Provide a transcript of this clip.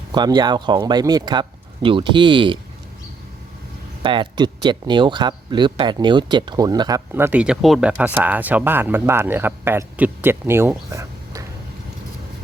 ความยาวของใบมีดครับอยู่ที่ 8.7 นิ้วครับ หรือ 8 นิ้ว 7 หุนนะครับนาตีจะพูดแบบภาษาชาวบ้านบ้านๆเนี่ยครับ 8.7 นิ้วนะ